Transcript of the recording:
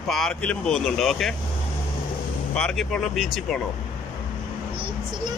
പാർക്കിലും പോകുന്നുണ്ട്. ഓക്കെ, പാർക്കിൽ പോണോ ബീച്ചിൽ പോണോ? ബീച്ചിലും.